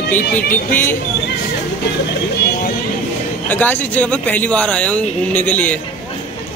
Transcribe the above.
PPTP। Guys इस जगह पे पहली बार आया हूँ घूमने के लिए।